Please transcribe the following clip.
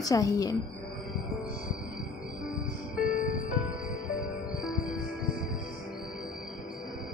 चाहिए।